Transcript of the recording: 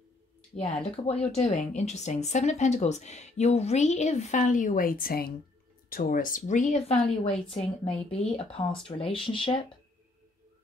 Yeah, look at what you're doing. Interesting. Seven of Pentacles. You're re-evaluating, Taurus. Re-evaluating maybe a past relationship.